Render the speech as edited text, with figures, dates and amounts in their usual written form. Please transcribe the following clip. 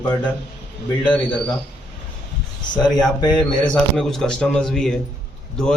Builder इधर का। Sir, यहाँ पे मेरे साथ में कुछ कस्टमर्स भी है। दो।